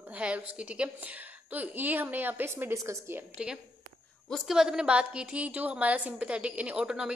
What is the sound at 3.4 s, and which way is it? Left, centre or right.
A woman's voice, centre.